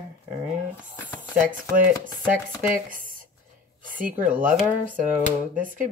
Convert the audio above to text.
All right. Sex fix, secret lover. So this could